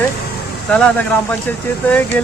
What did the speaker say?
चला आता ग्रामपंचायतचे ते गेले.